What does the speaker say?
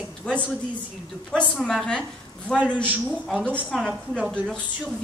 D'oiseaux des îles, de poissons marins voient le jour en offrant la couleur de leur survie.